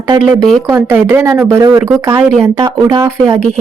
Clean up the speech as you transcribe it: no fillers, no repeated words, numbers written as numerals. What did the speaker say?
ಮಾತಾಡ್ಲೇಬೇಕು ಅಂತ ಇದ್ರೆ ನಾನು ಬರೋವರೆಗೂ ಕಾಯಿರಿ ಅಂತ ಉಡಾಫೆಯಾಗಿ.